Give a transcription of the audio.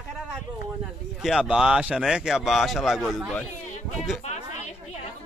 Era lagoona ali. Que abaixa, né? Que abaixa a Lagoa dos Bodes. Porque...